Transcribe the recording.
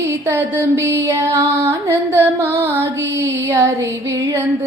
ததும்பிய ஆனந்தமாகி அறிவிழந்து.